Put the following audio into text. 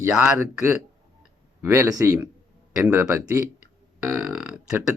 யாருக்கு வேலை செய்யும் என்பதை பற்றி திட்ட.